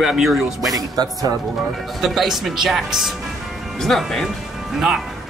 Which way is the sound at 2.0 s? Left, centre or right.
Centre.